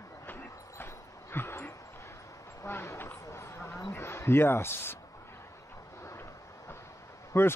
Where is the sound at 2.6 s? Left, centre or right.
Left.